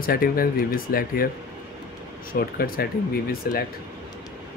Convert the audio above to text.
Setting friends, we will select here shortcut setting, we will select.